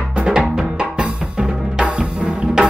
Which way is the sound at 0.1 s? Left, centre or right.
Centre.